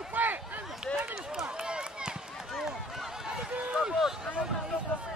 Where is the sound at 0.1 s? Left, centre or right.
Right.